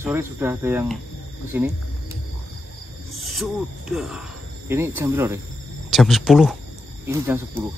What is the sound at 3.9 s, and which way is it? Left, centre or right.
Speech, centre.